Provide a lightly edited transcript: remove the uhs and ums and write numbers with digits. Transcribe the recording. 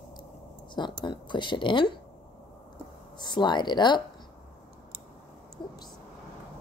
So I'm going to push it in, slide it up. Oops.